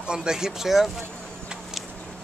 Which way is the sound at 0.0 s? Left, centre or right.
Centre.